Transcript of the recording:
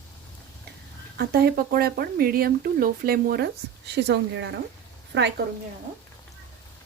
आता हे पकोडे आपण medium to low फ्लेमवरच शिजवून घेणार आहोत, फ्राय करून घेणार आहोत.